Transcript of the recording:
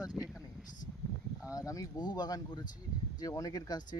আজকে এখানে এসেছি। আর আমি বহু বাগান করেছি, যে অনেকের কাছে।